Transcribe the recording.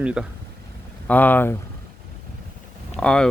입니다. 아유. 아유.